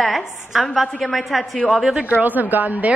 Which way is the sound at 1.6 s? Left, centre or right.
Centre.